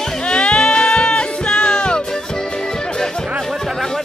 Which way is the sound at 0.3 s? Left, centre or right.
Left.